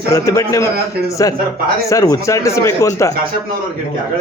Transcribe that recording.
ಪ್ರತಿಭಟನೆ sir, sir, ಉಚ್ಚಾಟಿಸಬೇಕು ಅಂತ. ಕಾಶಪ್ಪನವ್ರ ಹೇಳಿಕೆ.